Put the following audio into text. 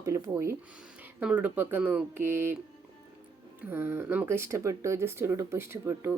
പോയി നമ്മൾ ഉടുപ്പൊക്കെ നോക്കി, നമുക്ക് ഇഷ്ടപ്പെട്ടു, ജസ്റ്റ് ഒരു ഉടുപ്പ് ഇഷ്ടപ്പെട്ടു.